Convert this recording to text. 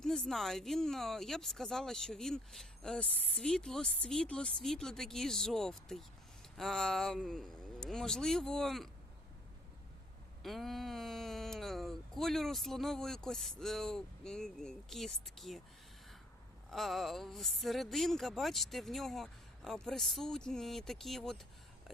Не знаю, він, я б сказала, що він світло, світло, світло такий жовтий. Можливо, кольору слонової кістки. Серединка, бачите, в нього присутні такі от.